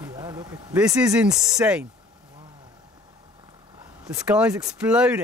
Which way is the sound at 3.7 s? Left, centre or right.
Centre.